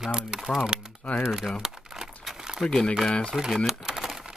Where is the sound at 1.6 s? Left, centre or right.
Centre.